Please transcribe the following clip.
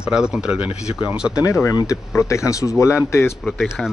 Comparado contra el beneficio que vamos a tener. Obviamente protejan sus volantes, protejan.